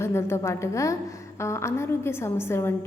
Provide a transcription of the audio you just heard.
ఇబ్బందులతో పాటుగా అనారోగ్య సమస్యలు వంటి.